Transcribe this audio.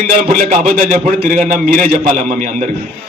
ధర్మపురి లెక్క అబద్ధాలు చెప్పండి తిరగన్నా మీరే చెప్పాలమ్మా మీ అందరికి.